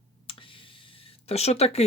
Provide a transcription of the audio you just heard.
Та що таке?